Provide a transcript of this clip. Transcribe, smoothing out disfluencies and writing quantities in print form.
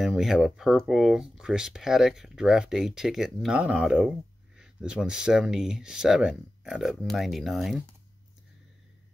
And we have a purple Chris Paddack draft day ticket non-auto. This one's 77 out of 99.